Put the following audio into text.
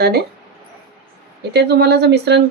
इथे तुम्हाला जर मिश्रण.